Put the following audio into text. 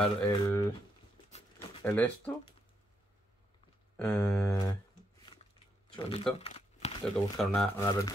El esto. Un segundito. Tengo que buscar una apertura.